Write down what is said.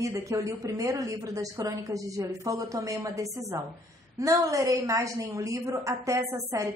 Que eu li o primeiro livro das Crônicas de Gelo e Fogo, eu tomei uma decisão. Não lerei mais nenhum livro até essa série.